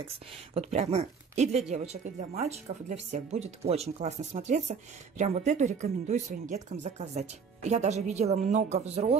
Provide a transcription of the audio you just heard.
Вот прямо и для девочек, и для мальчиков, и для всех будет очень классно смотреться. Прям вот эту рекомендую своим деткам заказать. Я даже видела много взрослых.